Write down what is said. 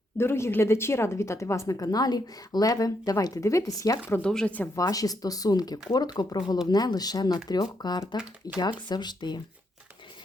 Дорогі глядачі, рада вітати вас на каналі Леви. Давайте дивитись, як продовжаться ваші стосунки. Коротко про головне лише на трьох картах, як завжди.